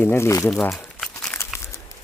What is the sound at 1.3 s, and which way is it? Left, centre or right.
Crumpling, left.